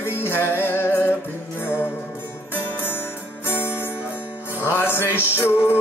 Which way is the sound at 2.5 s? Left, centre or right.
Left.